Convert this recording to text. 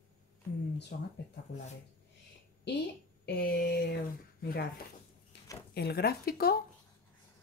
Son espectaculares. Y mirad, el gráfico.